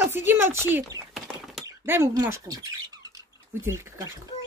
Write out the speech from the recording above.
Сиди, молчи. Дай ему бумажку. Вытереть какашку.